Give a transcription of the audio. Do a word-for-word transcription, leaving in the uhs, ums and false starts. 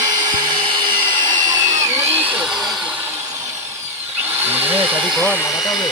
হ্যাঁ, তাদের ঘর লাগাতে হবে।